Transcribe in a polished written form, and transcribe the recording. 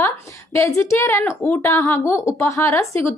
Vegetarian ಊಟ ಹಾಗೂ ಉಪಹಾರ ಸಿಗುತ್ತದೆ.